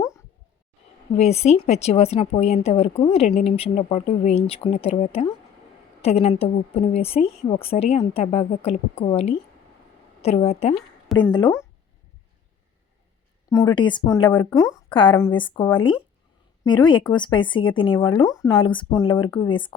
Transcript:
వేసి పచ్చివాసన పోయేంత వరకు 2 నిమిషంల పాటు వేయించుకున్న తర్వాత తగినంత ఉప్పును వేసి ఒకసారి అంతా బాగా కలుపుకోవాలి. తరువాత ఇప్పుడు ఇందులో 3 టీ స్పూన్ల వరకు కారం వేసుకోవాలి. మీరు ఎక్కువ స్పైసీగా తినేవాళ్ళు 4 స్పూన్ల వరకు వేసుకోవాలి.